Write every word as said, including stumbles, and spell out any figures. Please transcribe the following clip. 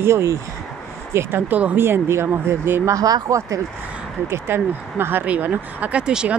Y, y están todos bien, digamos, desde más bajo hasta el, el que están más arriba, ¿no? Acá estoy llegando.